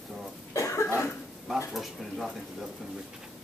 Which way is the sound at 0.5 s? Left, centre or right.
Left.